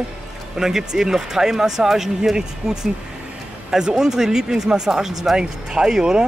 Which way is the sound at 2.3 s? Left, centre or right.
Centre.